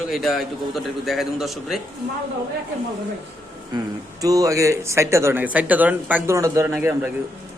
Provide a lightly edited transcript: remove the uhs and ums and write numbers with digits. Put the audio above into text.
এটা একটু কবুতরটা একটু দেখাই দেবো দর্শক রে। একটু আগে সাইডটা ধরেন, আগে সাইডটা ধরেন, পাক ধরনটা ধরেন আগে আমরা।